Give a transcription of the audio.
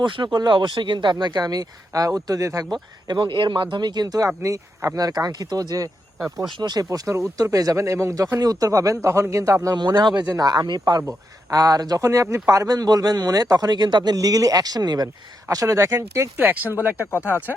প্রশ্ন করলে অবশ্যই কিন্তু আপনাকে আমি উত্তর দিয়ে থাকবো এবং এর মাধ্যমেই কিন্তু আপনি আপনার কাঙ্ক্ষিত যে প্রশ্ন, সেই প্রশ্নের উত্তর পেয়ে যাবেন। এবং যখনই উত্তর পাবেন তখন কিন্তু আপনার মনে হবে যে না, আমি পারবো। আর যখনই আপনি পারবেন বলবেন মনে, তখনই কিন্তু আপনি লিগালি অ্যাকশন নেবেন। আসলে দেখেন, take to action বলে একটা কথা আছে।